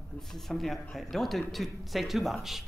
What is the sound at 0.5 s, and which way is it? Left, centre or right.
A man's voice, centre.